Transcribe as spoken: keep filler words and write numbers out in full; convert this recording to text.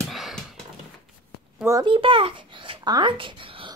We'll be back. Aren't?